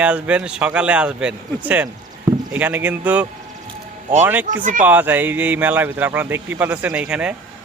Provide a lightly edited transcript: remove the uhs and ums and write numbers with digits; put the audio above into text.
আসবেন, সকালে আসবেন, বুঝছেন? এখানে কিন্তু অনেক কিছু পাওয়া যায় এই মেলার ভিতরে, আপনারা দেখতেই পাচ্ছেন এইখানে।